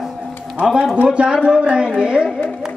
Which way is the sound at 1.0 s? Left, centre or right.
Right.